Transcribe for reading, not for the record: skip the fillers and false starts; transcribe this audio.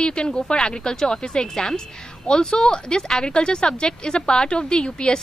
You can go for agriculture officer exams. Also, this agriculture subject is a part of the UPSC.